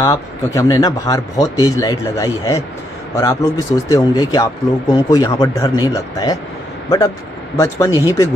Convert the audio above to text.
आप, क्योंकि हमने ना बाहर बहुत तेज़ लाइट लगाई है और आप लोग भी सोचते होंगे कि आप लोगों को यहाँ पर डर नहीं लगता है, बट अब बचपन यहीं पे।